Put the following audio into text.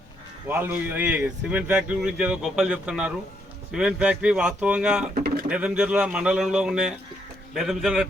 వాళ్ళు ఈ cement factory గురించి ఏదో గొప్పలు చెప్తున్నారు. సిమెంట్ ఫ్యాక్టరీ వాస్తవంగా బేతంచెర్ల మండలంలో ఉండే బేతంచెర్ల.